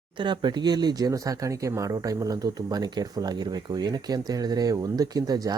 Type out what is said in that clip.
ಈ ಥರ ಪೆಟ್ಟಿಗೆಯಲ್ಲಿ ಜೇನು ಸಾಕಾಣಿಕೆ ಮಾಡೋ ಟೈಮಲ್ಲಂತೂ ತುಂಬಾ ಕೇರ್ಫುಲ್ ಆಗಿರಬೇಕು. ಏನಕ್ಕೆ ಅಂತ ಹೇಳಿದ್ರೆ, ಒಂದಕ್ಕಿಂತ ಜಾಸ್ತಿ.